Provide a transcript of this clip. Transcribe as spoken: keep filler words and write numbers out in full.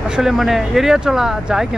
আসলে মানে এড়িয়ে চলা যায়।